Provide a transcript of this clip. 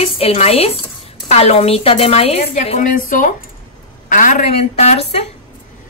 El maíz, palomitas de maíz, ya comenzó a reventarse.